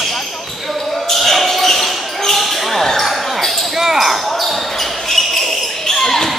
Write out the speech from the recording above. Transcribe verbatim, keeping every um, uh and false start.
Oh, my God. Are you